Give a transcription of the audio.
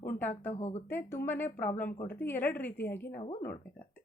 ಉಂಟಾಗ್ತಾ ಹೋಗುತ್ತೆ, ತುಂಬಾ ಪ್ರಾಬ್ಲಮ್ ಕೊಡುತ್ತೆ. ಎರಡು ರೀತಿಯಾಗಿ ನಾವು ನೋಡಬೇಕಾಗುತ್ತೆ.